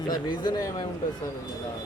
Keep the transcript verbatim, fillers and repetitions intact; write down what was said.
Sir, reason ఏమై ఉంటుంది sir ఇలా?